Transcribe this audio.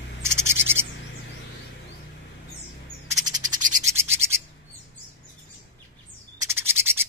(no speech)